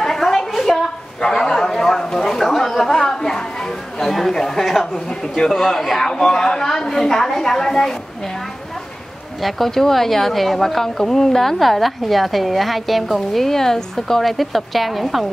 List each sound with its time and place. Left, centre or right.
0.0 s a sound: centre
4.0 s a man's voice: centre
9.4 s speech: centre